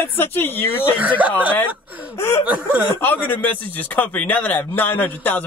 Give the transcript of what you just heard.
That's such a you thing to comment. I'm going to message this company now that I have 900,000